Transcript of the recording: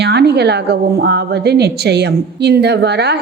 ஞானிகளாகவும் ஆவது நிச்சயம். இந்த வராகி.